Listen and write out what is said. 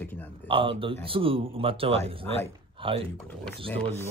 なんで。あ、すぐ埋まっちゃうわけですね。はい。はい。ということですね。お待ちしております。